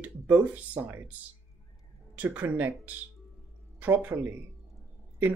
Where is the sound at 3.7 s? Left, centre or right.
Right.